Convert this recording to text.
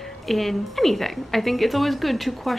in anything. I think it's always good to question.